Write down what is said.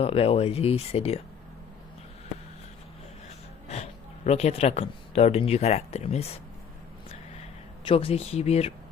Ve o acıyı hissediyor. Rocket Raccoon dördüncü karakterimiz. Çok zeki bir